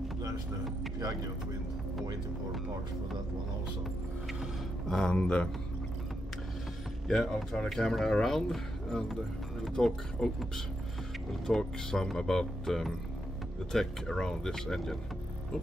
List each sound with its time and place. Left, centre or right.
4.8 s speech: centre
7.1 s speech: centre